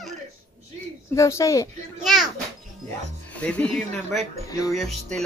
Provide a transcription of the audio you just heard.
Go say it. No. Yeah. Baby, you remember? You're still